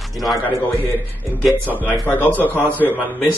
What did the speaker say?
You know, I gotta go ahead and get something. Like if I go to a concert, my